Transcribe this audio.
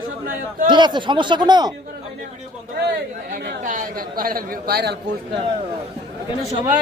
ঠিক আছে, সমস্যা কোনো? ভাইরাল পোস্টার এখানে সবাই।